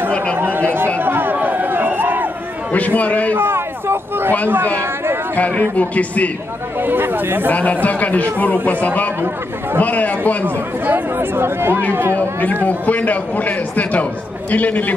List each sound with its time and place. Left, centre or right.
0.1 s chatter: left
0.4 s speech: right
1.0 s chatter: right
2.7 s a man's voice: left
3.3 s speech: right
5.3 s a man's voice: left
6.8 s speech: right
7.5 s a man's voice: left
10.4 s speech: right
12.2 s a man's voice: left